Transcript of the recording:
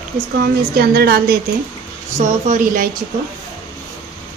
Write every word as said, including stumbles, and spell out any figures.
इसको हम इसके अंदर डाल देते हैं सौंफ और इलायची को।